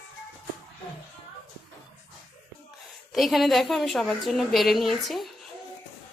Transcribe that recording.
তো এখানে দেখো আমি সবার জন্য বেড়ে নিয়েছি।